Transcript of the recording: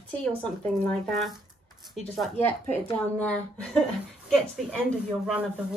Tea or something like that. You're just like, yeah, put it down there. Get to the end of your run of the